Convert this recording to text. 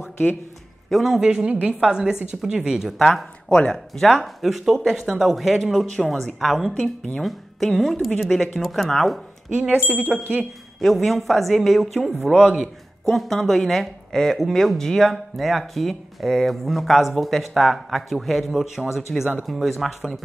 Porque eu não vejo ninguém fazendo esse tipo de vídeo, tá? Olha, já eu estou testando o Redmi Note 11 há um tempinho, tem muito vídeo dele aqui no canal, e nesse vídeo aqui eu venho fazer meio que um vlog contando aí, né, o meu dia, né, aqui, no caso vou testar aqui o Redmi Note 11 utilizando como meu smartphone.